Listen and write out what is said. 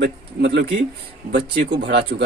मतलब कि बच्चे को भरा चुका।